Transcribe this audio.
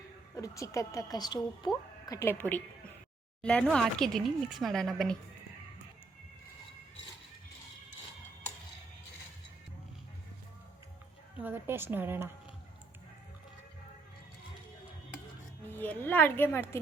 ರುಚಿಗೆ ತಕ್ಕಷ್ಟು ಉಪ್ಪು, ಕಡಲೆಪುರಿ ಎಲ್ಲನೂ ಹಾಕಿದ್ದೀನಿ. ಮಿಕ್ಸ್ ಮಾಡೋಣ ಬನ್ನಿ. ಇವಾಗ ಟೇಸ್ಟ್ ನೋಡೋಣ. ಎಲ್ಲ ಅಡುಗೆ ಮಾಡ್ತೀನಿ.